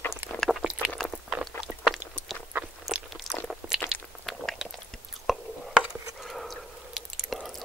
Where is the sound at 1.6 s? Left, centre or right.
Centre.